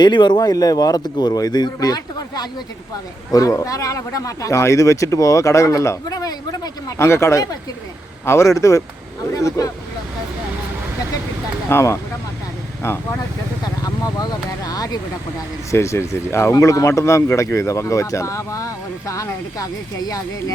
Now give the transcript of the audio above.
Daily வருவா இல்லை வாரத்துக்கு வருவா? இது இப்படி ஒரு வாரத்துக்கு ஒரு சாதி வச்சுட்டு போவேன். வருவா. வேற ஆளை விட மாட்டாங்க. இது வச்சுட்டு போவா கடைகள் எல்லாம். விட வைக்க மாட்டாங்க. அங்கே கடை. வச்சிருவேன். அவர் எடுத்து இதுக்கு செக்ரட்டரி இருக்கார்ல, ஆமாம். விட மாட்டாரு. ஓனர் சொல்லிருக்காரு, அம்மா போக வேற ஆறி விடக்கூடாது. சரி சரி சரி. உங்களுக்கு மட்டும்தான் கிடைக்கும் இதை அங்கே வச்சாலும். பாவம், ஒரு சாணம் எடுக்காது, செய்யாது.